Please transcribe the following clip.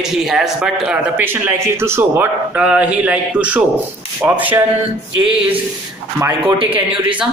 He has, but the patient likely to show what he like to show. Option A is mycotic aneurysm.